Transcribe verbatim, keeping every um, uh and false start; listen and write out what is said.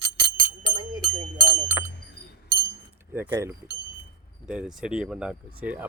அந்த மணி எடுக்க வேண்டியதானே. இதை கையில் இப்படி இந்த இது செடியை நான் செ.